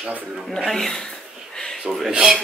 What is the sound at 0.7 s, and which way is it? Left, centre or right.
Speech, centre.